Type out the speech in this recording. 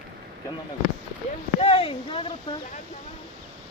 కింద. ఏయ్, జాగ్రత్త.